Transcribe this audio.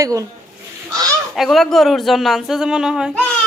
বেগুন এগুলো গরুর জন্য আনছে যে মনে হয়।